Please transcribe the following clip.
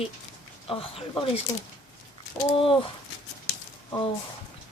아, 활발해서. 오, 어.